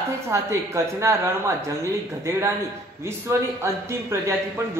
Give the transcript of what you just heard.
સાથે સાથે કચ્છના રણમાં જંગલી ગધેડાની વિશ્વની અંતિમ પ્રજાતિ પણ.